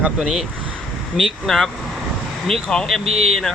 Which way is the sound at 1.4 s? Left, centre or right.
Centre.